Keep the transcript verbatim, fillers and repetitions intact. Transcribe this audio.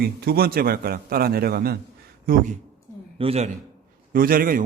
두 번째 발가락 따라 내려가면 여기 요 자리, 요 자리가.